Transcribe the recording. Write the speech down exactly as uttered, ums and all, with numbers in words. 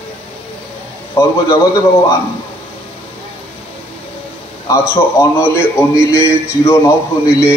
সর্বজগতে ভগবান আছো অনলে অনিলে চিরনভ নীলে।